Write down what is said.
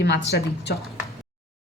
মাছটা দিই, চ।